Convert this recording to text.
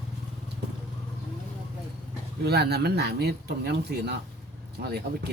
อยู่ร้านนั้นมันหนามีต้มยำสีเนาะเอาเดี๋ยวเขาไปกิน